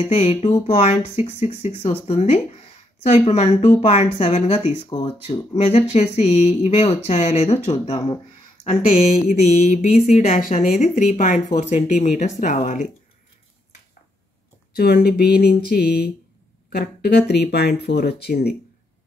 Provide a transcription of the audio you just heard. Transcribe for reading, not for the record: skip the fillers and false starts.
అయితే 2.666 వస్తుంది. సో ఇప్పుడు మనం 2.7గా తీసుకోవచ్చు. మెజర్ చేసి ఇవే వచ్చాయో లేదో చూద్దాము. అంటే ఇది బీసీ డాష్ అనేది 3.4 సెంటీమీటర్స్ రావాలి. చూడండి, బి నుంచి కరెక్ట్గా 3.4 వచ్చింది.